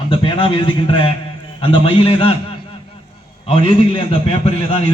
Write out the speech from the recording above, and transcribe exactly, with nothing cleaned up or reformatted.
அந்த பேனாவை எழுதுகின்ற அந்த மையிலே தான், அவன் எழுதுகிற அந்த பேப்பரிலே தான்.